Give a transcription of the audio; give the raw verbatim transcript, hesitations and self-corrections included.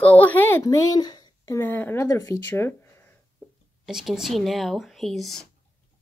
Go ahead, man. And uh, another feature, as you can see now, he's